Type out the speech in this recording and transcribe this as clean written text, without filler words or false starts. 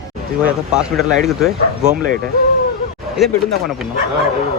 ते भाई आता 5 मीटर लाईट घेतोय, बम लाईट आहे. इथे भेटून दाखवा ना पुन्हा.